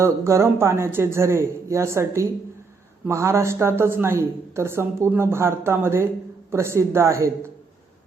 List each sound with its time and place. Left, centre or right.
0.0 s a woman's voice: centre